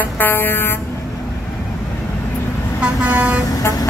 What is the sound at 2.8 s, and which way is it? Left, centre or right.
Vehicle, centre.